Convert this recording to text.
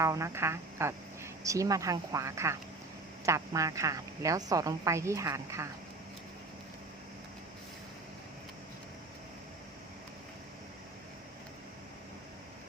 นะคะ ชี้มาทางขวาค่ะ จับมาค่ะ แล้วสอดลงไปที่ฐานค่ะ